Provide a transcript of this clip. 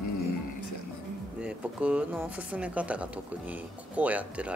うん、そうやね。で、僕の進め方が特にここをやってる。